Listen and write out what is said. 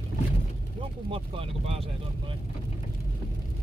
Jonkun matkaa ennen kuin pääsee tonne noin.